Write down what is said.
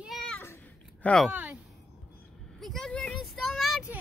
Yeah. How? Why? Because we're in Stone Mountain.